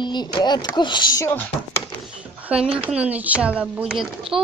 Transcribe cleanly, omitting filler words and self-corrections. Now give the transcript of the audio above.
Клетку, все. Хомяк на начало будет.